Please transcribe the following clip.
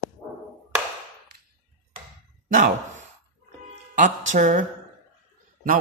Now,